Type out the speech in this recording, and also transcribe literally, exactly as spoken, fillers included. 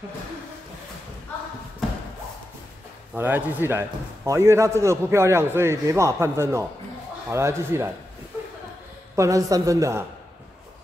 好，来继续来。哦，因为它这个不漂亮，所以没办法判分哦。好，来继续来，不然它是三分的啊。